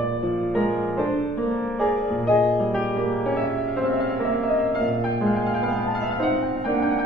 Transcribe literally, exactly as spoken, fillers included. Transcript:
(no speech)